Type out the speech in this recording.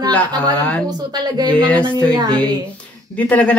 Nakakataba ng puso talaga yung mga nangyayari. Hindi talaga.